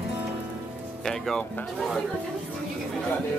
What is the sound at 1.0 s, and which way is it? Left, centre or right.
Speech, centre.